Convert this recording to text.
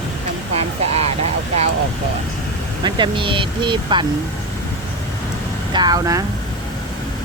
ทำความสะอาดนะเอากาวออกก่อน มันจะมีที่ปั่น กาวนะ